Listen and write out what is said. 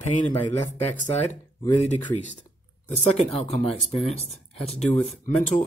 Pain in my left backside really decreased. The second outcome I experienced had to do with mental